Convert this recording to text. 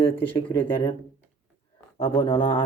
Teşekkür ederim. Abone olan.